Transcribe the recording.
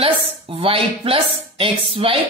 Plus y plus xy.